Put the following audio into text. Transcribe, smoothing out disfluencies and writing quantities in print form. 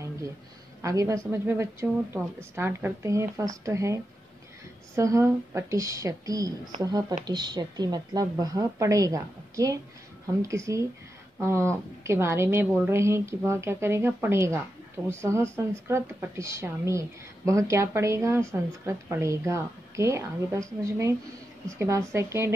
आगे बात समझ में बच्चों? तो अब स्टार्ट करते हैं। फर्स्ट है सह पठिष्यति। सह पठिष्यति मतलब वह पढ़ेगा। ओके, हम किसी के बारे में बोल रहे हैं कि वह क्या करेगा, पढ़ेगा। तो सह संस्कृत पठिष्यामि, वह क्या पढ़ेगा, संस्कृत पढ़ेगा। ओके, आगे बात समझ में। उसके बाद सेकंड।